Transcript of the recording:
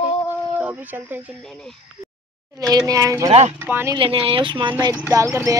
तो अभी चलते हैं जी लेने आए हैं जी, पानी लेने आए हैं। उस्मान भाई डाल कर दे।